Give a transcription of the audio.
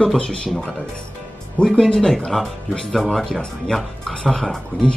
京都出身の方です。保育園時代から吉澤明さんや笠原邦